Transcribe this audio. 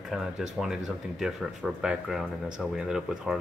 Kind of just wanted to do something different for a background, and that's how we ended up with Harley.